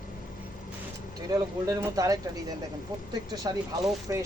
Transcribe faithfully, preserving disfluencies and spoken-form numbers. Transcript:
তো এটা হলো গোল্ডের মধ্যে আরেকটা ডিজাইন দেখেন, প্রত্যেকটা শাড়ি ভালো ফ্রেশ।